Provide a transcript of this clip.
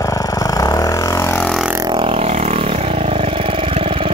(no speech)